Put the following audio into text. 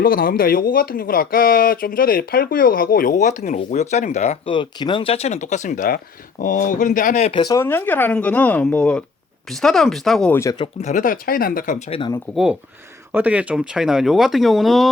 올라가 나옵니다. 요거 같은 경우는 아까 좀 전에 8구역하고 요거 같은 경우는 5구역짜리입니다. 그 기능 자체는 똑같습니다. 그런데 안에 배선 연결하는 거는 뭐 비슷하다면 비슷하고 이제 조금 다르다 차이 난다 하면 차이 나는 거고, 어떻게 좀 차이 나는, 요거 같은 경우는.